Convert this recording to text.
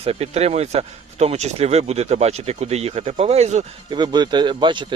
Все підтримується, в тому числі ви будете бачити, куди їхати по Waze, і ви будете бачити.